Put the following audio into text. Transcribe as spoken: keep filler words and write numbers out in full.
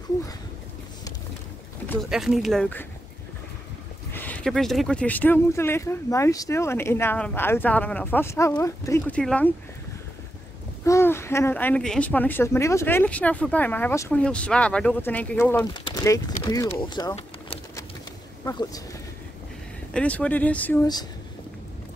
Oeh. Het was echt niet leuk. Ik heb eerst drie kwartier stil moeten liggen. Muisstil. En inademen, uitademen en dan vasthouden. Drie kwartier lang. Oh, en uiteindelijk de inspanningstest. Maar die was redelijk snel voorbij. Maar hij was gewoon heel zwaar. Waardoor het in één keer heel lang leek te duren of zo. Maar goed. Het is what it is, jongens.